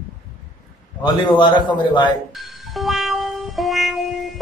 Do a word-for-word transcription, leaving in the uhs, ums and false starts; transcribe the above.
होली मुबारक हो मेरे भाई।